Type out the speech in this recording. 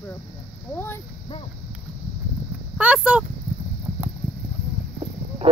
On. Hustle.